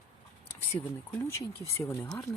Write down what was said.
Всі вони колюченькі, всі вони гарні.